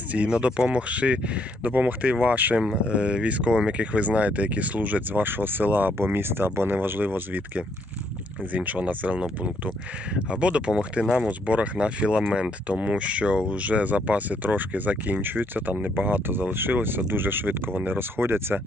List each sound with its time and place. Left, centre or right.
0.1 s speech: right